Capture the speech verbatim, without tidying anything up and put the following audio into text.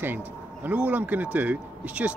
End. And all I'm gonna do is just